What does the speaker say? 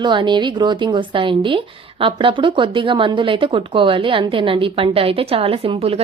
అనేవి గ్రోతింగ్ వస్తాయండి. అప్పుడప్పుడు కొద్దిగా మందులు అయితే కొట్టుకోవాలి, అంతేనండి. ఈ పంట అయితే చాలా సింపుల్ గా.